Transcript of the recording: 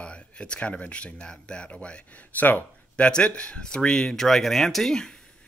It's kind of interesting that way. So that's it. 3 Dragon Ante.